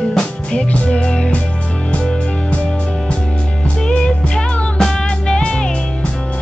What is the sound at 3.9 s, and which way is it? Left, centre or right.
Music, centre.